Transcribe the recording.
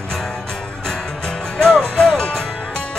Go, go!